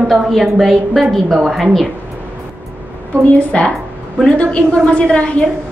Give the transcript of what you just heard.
Contoh yang baik bagi bawahannya. Pemirsa, menutup informasi terakhir,